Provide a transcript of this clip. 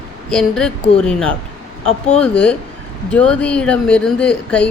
என்று கூறினாள். அப்போது ஜோதியிடமிருந்து கை.